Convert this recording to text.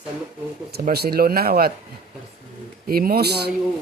Sa Barcelona, what? Imus.